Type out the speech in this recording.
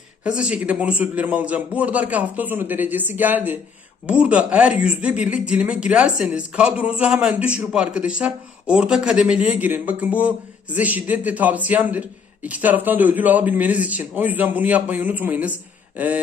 Hızlı şekilde bonus ödüllerimi alacağım. Bu arada arka hafta sonu derecesi geldi. Burada eğer %1'lik dilime girerseniz kadronuzu hemen düşürüp arkadaşlar orta kademeliğe girin. Bakın bu size şiddetle tavsiyemdir. İki taraftan da ödül alabilmeniz için. O yüzden bunu yapmayı unutmayınız.